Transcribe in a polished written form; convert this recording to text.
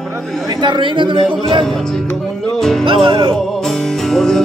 Me está arruinando mi cumpleaños. Como un loco.